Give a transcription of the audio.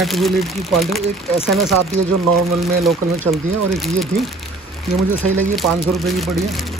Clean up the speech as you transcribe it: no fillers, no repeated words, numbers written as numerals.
Tubelight की quality एक SNS आती है जो नॉर्मल में लोकल में चलती है, और एक ये थी, ये मुझे सही लगी, 500 रुपये की पड़ी है।